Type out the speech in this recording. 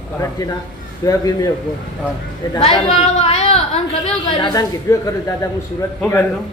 ભરતજીના તો બી મેં ઊભો. એ બાઈક વાળો આવ્યો અને ખબર કર્યું. દાદાને કીધું ખરું, દાદા, હું સુરત શું કર્યું?